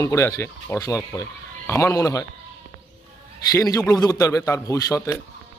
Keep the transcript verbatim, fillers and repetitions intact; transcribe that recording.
করে আসে পড়াশোনার পরে, আমার মনে হয় সে নিজে উপলব্ধি করতে পারবে তার ভবিষ্যতে।